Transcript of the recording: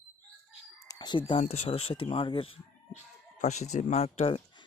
সিদ্ধান্ত সরস্বতী মার্গের পাশে যে মার্গটা।